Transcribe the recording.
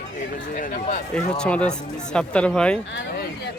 এই হচ্ছে আমাদের সাত্তার ভাই।